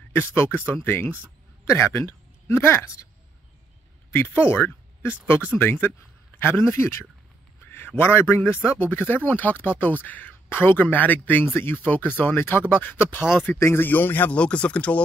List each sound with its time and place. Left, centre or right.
0.1 s speech: left
1.7 s speech: left
4.1 s a man's voice: left
14.3 s speech: centre